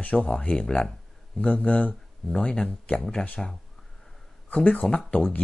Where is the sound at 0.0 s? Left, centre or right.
Left.